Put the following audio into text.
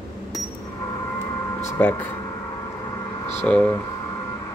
It's back. So.